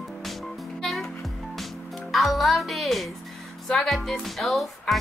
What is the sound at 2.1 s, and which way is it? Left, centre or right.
Speech, centre.